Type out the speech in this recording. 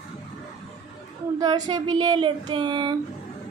उधर से भी ले लेते हैं।